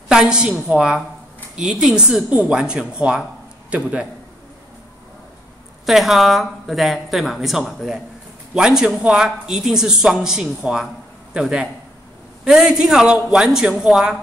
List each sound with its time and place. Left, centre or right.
0.1 s speech: centre
5.9 s a woman's voice: centre